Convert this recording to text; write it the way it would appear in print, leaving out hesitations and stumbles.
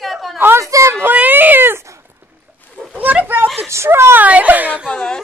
Austin, please! What about the tribe?